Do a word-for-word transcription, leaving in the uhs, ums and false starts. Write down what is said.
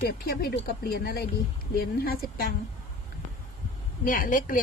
ปรียบเทียบให้ดูกับเหรียญอะไรดี เหรียญห้าสิบตังค์ เนี่ยเล็กเหรียญ